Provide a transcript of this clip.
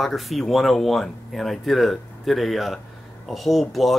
Photography 101, and I did a whole blog.